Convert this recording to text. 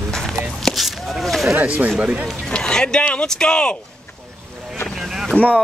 Hey, nice swing, buddy. Head down, let's go! Come on.